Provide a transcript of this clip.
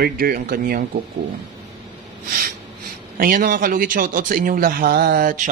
Order ang kanyang kuko. Ayan mga kalugit, shout out sa inyong lahat.